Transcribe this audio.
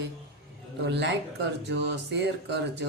તો લાઈક કરજો, શેર કરજો.